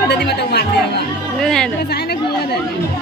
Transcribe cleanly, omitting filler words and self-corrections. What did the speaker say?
ꯗꯗꯤ ꯃꯇꯧ ꯃꯥꯟꯗꯦꯕ꯫ ꯑꯗꯨꯅꯦ ꯍꯥꯏꯗꯣ꯫ ꯉꯁꯥꯏꯅ ꯈꯨꯕꯗ꯫